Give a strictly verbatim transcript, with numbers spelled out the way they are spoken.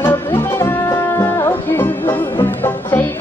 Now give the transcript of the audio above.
No good without you. Take.